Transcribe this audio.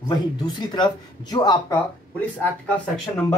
वहीं दूसरी तरफ जो आपका पुलिस एक्ट का सेक्शन नंबर